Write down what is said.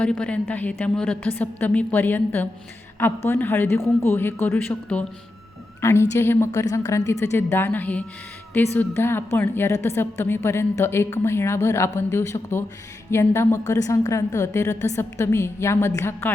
पर्यंत आहे, त्यामुळं रथसप्तमीपर्यंत आपण हळदी कुंकू हे करू शकतो. आणि जे हे मकर संक्रांतीचं जे दान आहे ते सुद्धा आपण या रथसप्तमीपर्यंत एक महिनाभर आपण देऊ शकतो. यंदा मकर संक्रांत ते रथसप्तमी यामधला काळ.